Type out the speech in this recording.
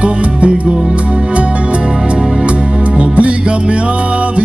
Contigo, oblígame a